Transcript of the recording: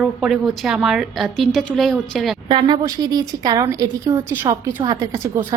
পরে হচ্ছে আমার তিনটা চুলাই হচ্ছে রান্না বসিয়ে দিয়েছি, কারণ এদিকে হচ্ছে সবকিছু হাতের কাছে গোছানো।